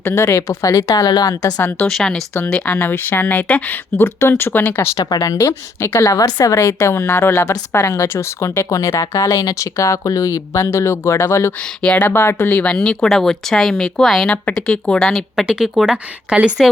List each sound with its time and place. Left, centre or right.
0.1 s a woman's voice: left
1.9 s speech: centre
2.6 s speech: left
5.0 s speech: left
5.3 s speech: left
6.0 s a woman's voice: left
11.9 s speech: left
12.7 s speech: centre
15.4 s speech: centre